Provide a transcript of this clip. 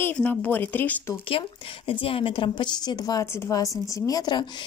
И в наборе 3 штуки диаметром почти 22 сантиметра.